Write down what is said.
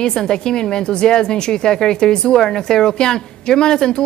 Nisën takimin me entuziazmin që i ka karakterizuar në këtë Europian, gjermanët tentuan.